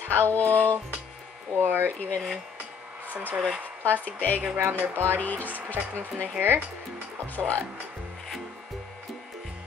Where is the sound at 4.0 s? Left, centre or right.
Left.